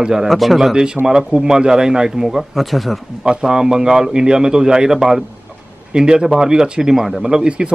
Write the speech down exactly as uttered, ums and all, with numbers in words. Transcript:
जा रहा है। अच्छा सर, बांग्लादेश हमारा खूब माल जा रहा है इन आइटमों का। अच्छा सर, असम, बंगाल, इंडिया में तो जा ही रहा, बाहर इंडिया से बाहर भी अच्छी डिमांड है। मतलब इसकी।